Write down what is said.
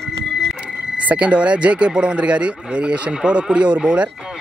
Second ஓவரை JK போட வந்திருக்காரு. வேரியேஷன் போடக்கூடிய ஒரு பவுலர்.